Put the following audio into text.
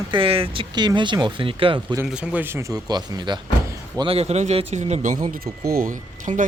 상태 찢김 해짐 없으니까 그 점도 참고해 주시면 좋을 것 같습니다. 워낙에 그랜저 HG는 명성도 좋고 상당히.